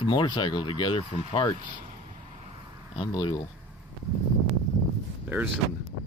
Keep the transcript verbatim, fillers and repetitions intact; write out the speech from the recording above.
The motorcycle together from parts. Unbelievable. There's some.